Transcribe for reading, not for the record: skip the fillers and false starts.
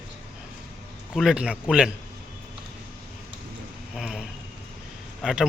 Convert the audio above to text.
কুলেট না, কুলেন। হ্যাঁ, আর একটা।